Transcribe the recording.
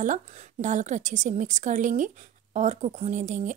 डालकर अच्छे से मिक्स कर लेंगे और कुक होने देंगे।